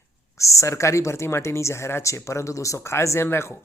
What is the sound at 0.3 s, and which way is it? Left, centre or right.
Speech, left.